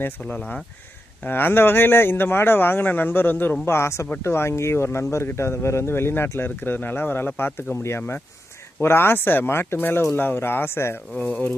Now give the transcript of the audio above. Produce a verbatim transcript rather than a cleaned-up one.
சொல்லலாம். அந்த வகையில் இந்த மாடை வாங்கின நண்பர் வந்து ரொம்ப ஆசைப்பட்டு வாங்கி ஒரு நண்பர்கிட்ட, அவர் வந்து வெளிநாட்டில் இருக்கிறதுனால அவரால் பார்த்துக்க முடியாமல் ஒரு ஆசை, மாட்டு மேலே உள்ள ஒரு ஆசை, ஒரு.